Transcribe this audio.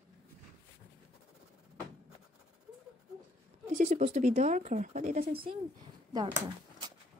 This is supposed to be darker, but it doesn't seem darker.